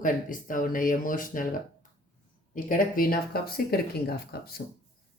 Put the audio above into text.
కనిపిస్తూ ఉన్నాయి ఎమోషనల్గా. ఇక్కడ queen of cups, ఇక్కడ king of cups.